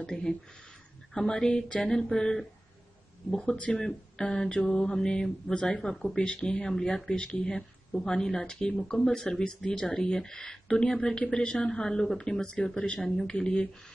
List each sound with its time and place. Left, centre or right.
0.0 s speech: centre
2.0 s speech: centre
6.1 s speech: left
9.7 s speech: left
13.0 s speech: centre